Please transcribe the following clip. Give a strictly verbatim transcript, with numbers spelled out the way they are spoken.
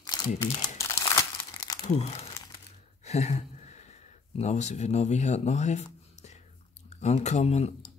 Maybe. Puh. Now, now we have now have uncommon.